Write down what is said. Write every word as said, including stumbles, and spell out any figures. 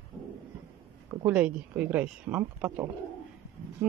Погуляй, иди, поиграйся. Мамка потом.